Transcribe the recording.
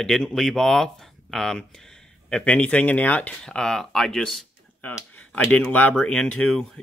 I didn't leave off. If anything in that, I didn't elaborate into.